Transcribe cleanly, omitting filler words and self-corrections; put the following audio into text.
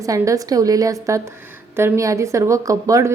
Sandals ठेवलेले असतात. तर मी आधी सर्व कबर्ड.